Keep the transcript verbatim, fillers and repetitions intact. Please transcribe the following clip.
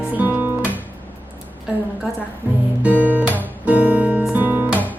สี่ เออ มันก็จะเมตกหนึ่งสี่ตก